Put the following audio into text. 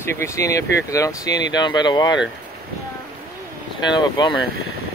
See if we see any up here, because I don't see any down by the water. It's kind of a bummer.